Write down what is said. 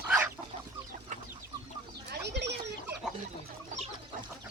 इकडे.